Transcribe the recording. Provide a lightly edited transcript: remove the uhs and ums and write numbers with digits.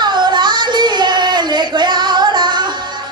Niĩ nĩngwĩyaũra.